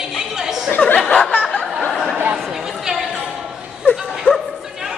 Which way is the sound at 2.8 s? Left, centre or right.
Centre.